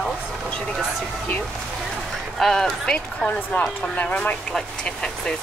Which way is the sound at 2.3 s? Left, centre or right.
Centre.